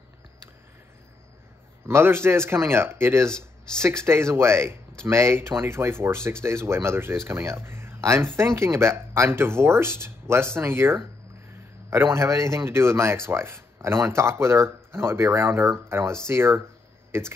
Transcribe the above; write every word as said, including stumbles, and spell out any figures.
Mother's Day is coming up. It is six days away. It's May twenty twenty-four, six days away. Mother's Day is coming up. I'm thinking about, I'm divorced less than a year. I don't want to have anything to do with my ex-wife. I don't want to talk with her. I don't want to be around her. I don't want to see her. It's